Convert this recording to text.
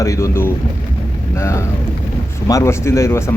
ಇದೊಂದು ಸುಮಾರು ವರ್ಷದಿಂದ ಇರುವ.